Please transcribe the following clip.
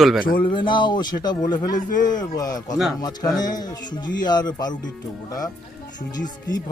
চলবে না, ও সেটা বলে ফেলেছে কথার মাঝখানে। সুজি আর পাউরুটির টোপ, ওটা সুজি স্কিপ।